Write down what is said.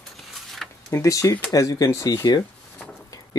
In this sheet, as you can see here,